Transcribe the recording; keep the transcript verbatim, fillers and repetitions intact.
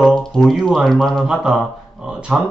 보유할 만하다. 어, 장.